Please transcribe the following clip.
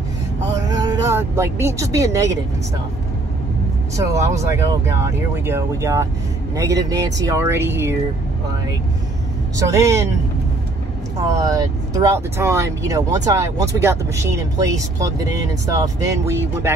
Oh, da, da, da, like just being negative and stuff. So I was like, oh God, here we go. We got negative Nancy already here. Like, so then throughout the time, you know, once we got the machine in place, plugged it in and stuff, then we went back.